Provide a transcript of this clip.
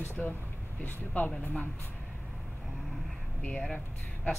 Pystyy palvelemaan vieraat.